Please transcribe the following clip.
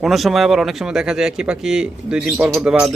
কোনো সময় আবার অনেক সময় দেখা যায় একই পাখি 2 দিন পর পর বা